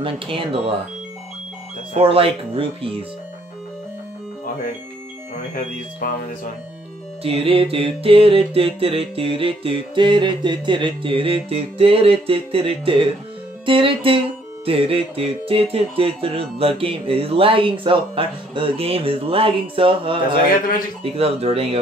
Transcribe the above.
Candela. For like rupees. Okay, I only have these bomb in this one. The game is lagging so hard. The game is lagging so hard. That's why I got the magic. Because of Dodongo.